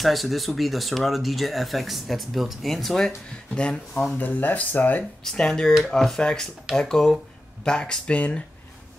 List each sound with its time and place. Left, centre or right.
0.0 s speech: centre
3.5 s speech: left
3.9 s speech: centre
4.2 s speech: left
5.2 s speech: centre